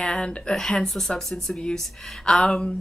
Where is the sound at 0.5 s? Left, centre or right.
Centre.